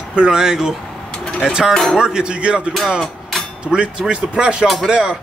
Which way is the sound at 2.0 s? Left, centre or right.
Centre.